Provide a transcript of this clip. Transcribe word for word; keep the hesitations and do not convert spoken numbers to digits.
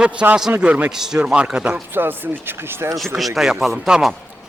Top sahasını görmek istiyorum arkada. Top sahasını çıkışta en sonra Çıkışta yapalım, tamam.